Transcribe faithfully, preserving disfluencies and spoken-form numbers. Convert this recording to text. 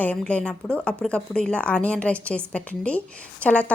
Time లేనప్పుడు అప్పటికప్పుడు ఇలా ఆనియన్ రైస్ చేసి పెట్టండి. చాలా.